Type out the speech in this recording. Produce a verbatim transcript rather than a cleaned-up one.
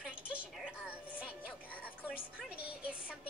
Practitioner of Zen yoga, of course, harmony is something.